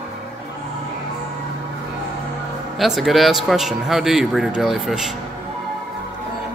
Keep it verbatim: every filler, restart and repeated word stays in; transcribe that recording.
That's a good ass question. How do you breed a jellyfish?